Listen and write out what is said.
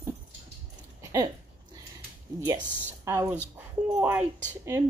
Yes, I was quite